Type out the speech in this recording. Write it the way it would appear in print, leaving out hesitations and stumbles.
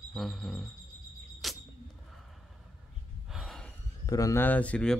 Ajá. Pero nada sirvió.